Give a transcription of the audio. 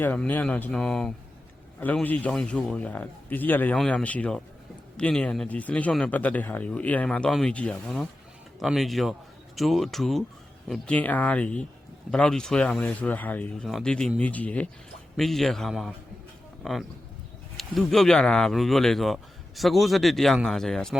ရတော့မနေ့ကတော့ကျွန်တော်အလုံးမရှိကြောင်းရှိုးပေါ့ဗျာ။ပစ္စည်းကလည်းရောင်းရမရှိတော့ပြင်းနေရတယ်ဒီ slingshot နဲ့ပတ်သက်တဲ့ဟာတွေကို AI မှာသွားမေးကြည့်ရပါတော့။သွားမေးကြည့်တော့ကြိုးအထူပြင်းအားတွေဘယ်လောက်ထိဆွဲရမလဲဆိုတဲ့ဟာတွေကိုကျွန်တော်အသေးသေးမေးကြည့်ရမေးကြည့်တဲ့အခါမှာသူပြောပြတာဘယ်လိုပြောလဲဆိုတော့19 17 150က small